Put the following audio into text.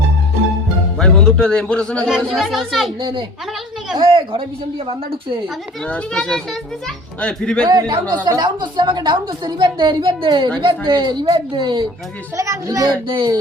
ভাই, বন্দুকটা দে, এমপোর আছে না তোর কাছে? আছে, আছে, নে নে। এই ঘরের পিছন দিয়ে বান্দা ঢুকছে। এই ফ্রি ফায়ার খেলি। ডাউন করছে, ডাউন করছে, আমাকে ডাউন করছে। রিভাইভ দে, রিভাইভ দে, রিভাইভ দে, রিভাইভ দে। থাকিস। রিভাইভ দে।